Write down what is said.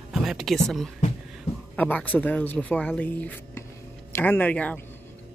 I'm gonna have to get a box of those before I leave. I know, y'all.